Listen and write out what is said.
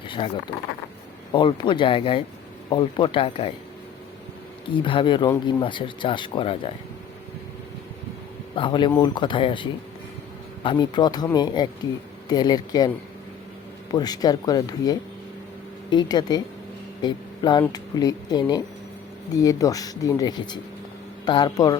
স্বাগত। অল্প জায়গায় অল্প টাকায় কিভাবে রঙিন মাছের চাষ করা যায়, তাহলে মূল কথায় আসি। আমি প্রথমে একটি তেলের ক্যান পরিষ্কার করে ধুয়ে এইটাতে এই প্লান্টগুলি এনে দিয়ে 10 দিন রেখেছি। তারপর।